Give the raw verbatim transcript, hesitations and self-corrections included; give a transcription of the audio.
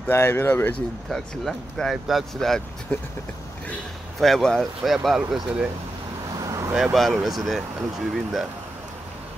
Time, you know, virgin taxi, long time taxi that. Fireball, fireball over there. Fireball over there. I look through the window.